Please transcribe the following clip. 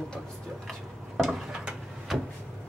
Вот так сделать.